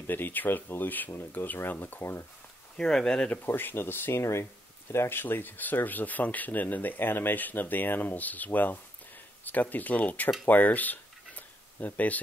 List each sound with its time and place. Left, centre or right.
0.0 s speech: left
2.8 s speech: centre
3.4 s speech: left
4.2 s speech: left
5.2 s speech: left
10.4 s tick-tock: left